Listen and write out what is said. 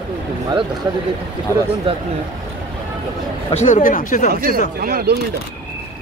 मला धक्का देते, तिकडे कोण जात नाही. अक्षय सर, रुके ना. Akshay sir, Akshay sir. थांबा ना, 2 मिनिटं.